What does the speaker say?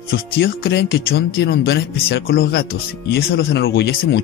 Sus tíos creen que Chon tiene un don especial con los gatos, y eso los enorgullece mucho.